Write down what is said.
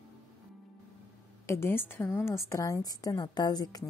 Единствено на страниците на тази книга.